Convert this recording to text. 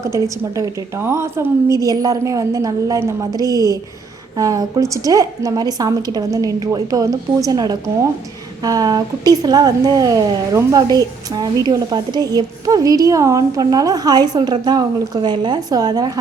தெளித்து மட்டும் விட்டுட்டோம். ஸோ மீதி எல்லாருமே வந்து நல்லா இந்த மாதிரி குளிச்சுட்டு இந்த மாதிரி சாமிக்கிட்ட வந்து நின்றுவோம். இப்போ வந்து பூஜை நடக்கும். குட்டீஸ் எல்லாம் வந்து ரொம்ப அப்படியே வீடியோவில் பார்த்துட்டு எப்போ வீடியோ ஆன் பண்ணாலும் ஹாய் சொல்கிறது தான் அவங்களுக்கு வேலை. ஸோ அதெல்லாம்.